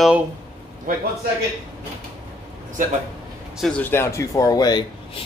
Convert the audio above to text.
Wait 1 second. I set my scissors down too far away.